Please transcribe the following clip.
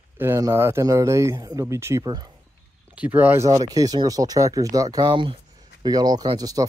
And at the end of the day, it'll be cheaper. Keep your eyes out at casingersolltractors.com. We got all kinds of stuff.